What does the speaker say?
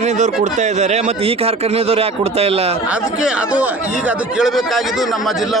ಕಾರ್ಖಾನೆದವ್ರು ಕೊಡ್ತಾ ಇದ್ದಾರೆ, ಮತ್ತೆ ಈ ಕಾರ್ಖಾನೆದವ್ರು ಯಾಕೆ ಕೊಡ್ತಾ ಇಲ್ಲ? ಅದಕ್ಕೆ ಅದು ಈಗ ಅದು ಕೇಳಬೇಕಾಗಿದ್ದು ನಮ್ಮ ಜಿಲ್ಲಾ.